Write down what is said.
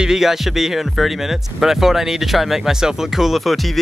TV guys should be here in 30 minutes, but I thought I need to try and make myself look cooler for TV.